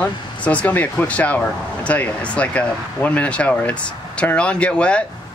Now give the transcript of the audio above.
So it's gonna be a quick shower. I tell you, it's like a 1 minute shower. It's turn it on, get wet.